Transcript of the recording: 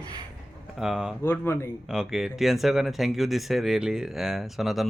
Good morning. Okay, টিয়ান্সৰ কাৰণে thank you দিছে really সনাতন।